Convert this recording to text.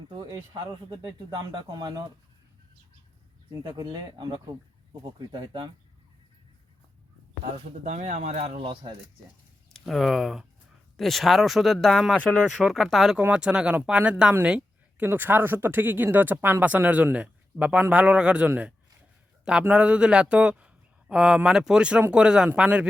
কিন্তু এই সার ওষুধেরটা একটু দামটা কমানোর চিন্তা করলে আমরা খুব উপকৃত হইতাম। সার ওষুধের দামে আমার আরও লস হয়ে যাচ্ছে। ও, তো এই সার ওষুধের দাম আসলে সরকার তাহলে কমাচ্ছে না কেন? পানের দাম নেই, কিন্তু সার ওষুধ তো ঠিকই কিনতে হচ্ছে পান বাঁচানোর জন্যে বা পান ভালো রাখার জন্যে। তা আপনারা যদি এত মানে পরিশ্রম করে যান পানের।